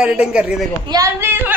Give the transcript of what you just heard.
Editing कर रही है देखो। यार प्लीज।